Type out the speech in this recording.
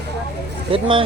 เห็นไหม